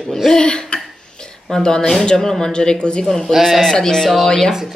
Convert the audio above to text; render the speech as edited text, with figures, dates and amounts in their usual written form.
Madonna, io già me lo mangerei così con un po' di salsa di soia.